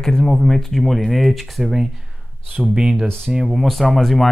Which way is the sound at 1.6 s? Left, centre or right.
Centre.